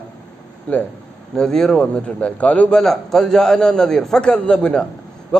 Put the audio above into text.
അല്ലേ, നദീർ വന്നിട്ടുണ്ട്. ഖാലു ബല ഖദ് ജാഅന നദീർ ഫകദ്ദബ്ന.